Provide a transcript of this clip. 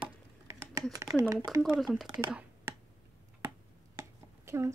제 스푼이 너무 큰 거를 선택해서 이렇게.